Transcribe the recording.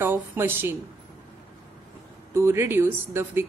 Of machine. To reduce the